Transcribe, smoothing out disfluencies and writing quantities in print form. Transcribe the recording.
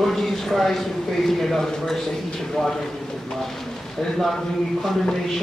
Lord Jesus Christ, with faith in your love and mercy, I eat your body and drink your blood. Let it not bring me condemnation.